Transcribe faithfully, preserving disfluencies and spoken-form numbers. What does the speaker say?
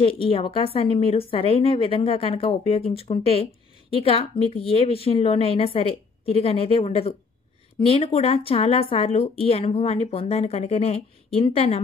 ఈ అవకాశాన్ని మీరు సరైన విధంగా కనుక ఉపయోగించుకుంటే ఇక మీకు ఏ విషయంలోనైనా సరే తిరగనేదే ఉండదు. నేను కూడా చాలాసార్లు ఈ అనుభవాన్ని పొందాను కనుకనే ఇంత.